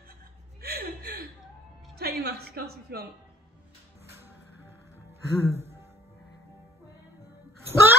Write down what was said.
Take your mask off if you want.